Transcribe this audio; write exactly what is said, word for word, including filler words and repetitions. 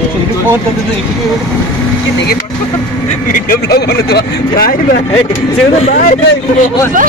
Video blog banautuva. Bye bye. Bye bye.